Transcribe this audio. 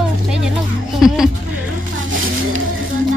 Bây giờ nó.